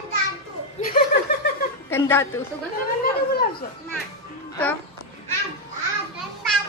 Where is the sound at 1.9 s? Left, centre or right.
Centre.